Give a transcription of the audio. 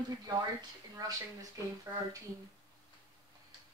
Yards in rushing this game for our team.